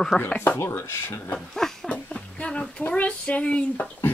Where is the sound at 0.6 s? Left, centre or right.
Left.